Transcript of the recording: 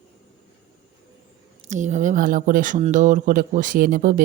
এইভাবে ভালো করে সুন্দর করে কষিয়ে নেব।